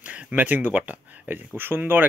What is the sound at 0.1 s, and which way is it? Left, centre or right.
Speech, right.